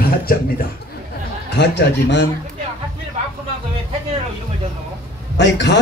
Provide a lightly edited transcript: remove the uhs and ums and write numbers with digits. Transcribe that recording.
가짜입니다. 가짜지만 하필 마크만 왜 태진이라고 이름을 졌노? 아니.